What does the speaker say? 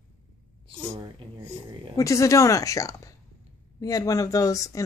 Store in your area. Which is a donut shop. We had one of those in